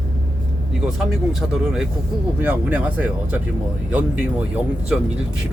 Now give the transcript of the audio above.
이거 320 차들은 에코 끄고 그냥 운행하세요. 어차피 뭐 연비 뭐 0.1km.